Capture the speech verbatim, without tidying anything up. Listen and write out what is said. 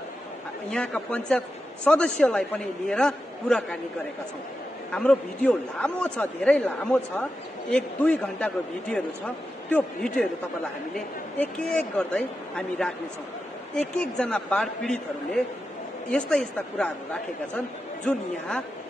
यहाँका पञ्चायत सदस्यलाई पनि लिएर कुराकानी गरेका छौँ। हाम्रो भिडियो लामो छ, धेरै लामो छ, एक दुई घन्टाको भिडियोहरू छ। त्यो भिडियोहरू तपाईँलाई हामीले एक एक गर्दै हामी राख्नेछौँ। एक एकजना बाढ पीडितहरूले यस्ता यस्ता कुराहरू राखेका छन् जुन यहाँ।